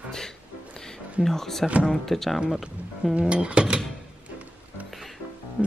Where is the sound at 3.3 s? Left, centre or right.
Right.